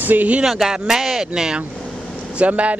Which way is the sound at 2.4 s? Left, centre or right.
Right.